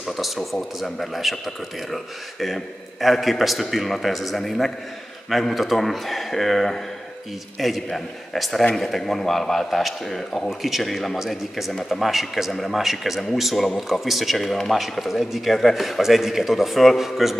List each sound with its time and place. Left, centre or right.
0.0 s speech: centre